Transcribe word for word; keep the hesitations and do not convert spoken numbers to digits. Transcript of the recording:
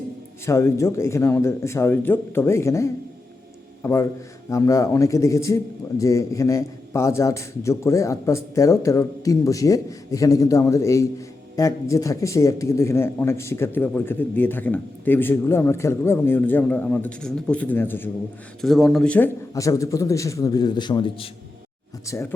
স্বাভাবিক যোগ, এখানে আমাদের স্বাভাবিক যোগ। তবে এখানে আবার আমরা অনেকে দেখেছি যে এখানে পাঁচ আট যোগ করে আট পাঁচ তেরো, তেরো তিন বসিয়ে এখানে কিন্তু আমাদের এই এক যে থাকে সেই একটি কিন্তু এখানে অনেক শিক্ষার্থী বা পরীক্ষার্থী দিয়ে থাকে না। তো এই বিষয়গুলো আমরা খেয়াল করবো এবং এই অনুযায়ী আমরা আমাদের ছোটো ছোটো প্রস্তুতি নেওয়ার চেষ্টা করবো। চলে যাবো অন্য বিষয়ে। আশা করছি প্রথম থেকে শেষ পর্যন্ত ভিডিওতে সময় দিচ্ছি। আচ্ছা, এরপর।